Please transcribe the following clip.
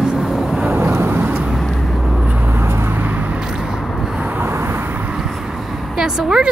Yeah, so we're